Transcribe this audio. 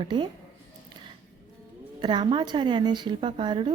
ఒకటి. రామాచారి అనే శిల్పకారుడు.